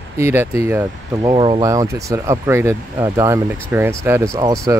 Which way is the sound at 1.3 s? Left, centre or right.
Right.